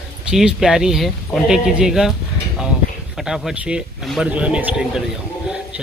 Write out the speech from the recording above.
चीज़ प्यारी है, कांटेक्ट कीजिएगा और फटाफट से नंबर जो है मैं स्क्रीन पर दिया हूँ।